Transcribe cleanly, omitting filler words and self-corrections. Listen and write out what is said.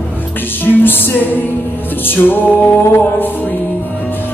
'Cause you say that you're free.